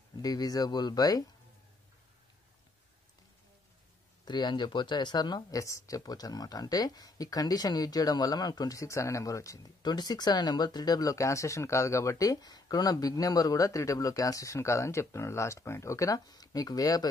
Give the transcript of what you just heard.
divisible by 3 అని చెప్పొచ్చా? Yes are no? Yes చెప్పొచ్చు అనమాట. అంటే ఈ కండిషన్ యూజ్ చేయడం వల్ల మనకు 26 అనే నెంబర్ వచ్చింది. 26 అనే నెంబర్ 3 టేబుల్లో క్యాన్సిలేషన్ కాదు కాబట్టి ఇక్కడ ఉన్న బిగ్ నెంబర్ కూడా 3 టేబుల్లో క్యాన్సిలేషన్ కాదని చెప్తున్నాడు లాస్ట్ పాయింట్. ఓకేనా? మీకు వే ఆఫ్